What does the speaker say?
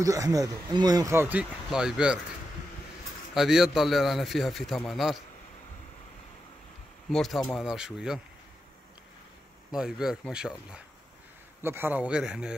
احمدو. المهم خاوتي الله يبارك، هذه هي الدار اللي رانا فيها في تمنار، مور تمنار شوية. الله يبارك ما شاء الله. البحر راهو غير هنا.